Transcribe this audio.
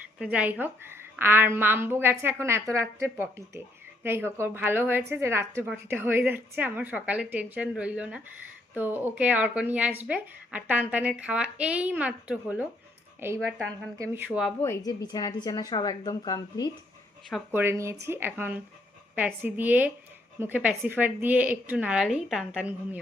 তো যাই হোক, আর মাম্বো গেছে এখন এত রাত্রে পটিতে। যাই হোক, ওর ভালো হয়েছে যে রাত্রে পটিটা হয়ে যাচ্ছে, আমার সকালে টেনশন রইলো না। তো ওকে অর্ক নিয়ে আসবে। আর টানটানের খাওয়া এই মাত্র হলো, এইবার টানটানকে আমি শোয়াবো। এই যে বিছানা টিছানা সব একদম কমপ্লিট, সব করে নিয়েছি। এখন প্যাসি দিয়ে মুখে প্যাসিফার দিয়ে একটু নাড়ালেই টানটান ঘুমিয়ে।